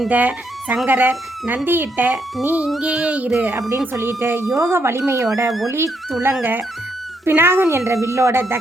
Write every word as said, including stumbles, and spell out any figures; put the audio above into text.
இந்த சங்கரர் நந்தியிட்ட நீ இங்கேயே இரு அப்படின்னு சொல்லிட்டு யோக வலிமையோட ஒளி துலங்க பினாகம் என்ற வில்லோட.